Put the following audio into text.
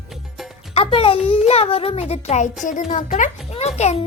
അപ്പോൾ എല്ലാവരും ഇത് ട്രൈ ചെയ്ത് നോക്കണം. നിങ്ങൾക്ക്.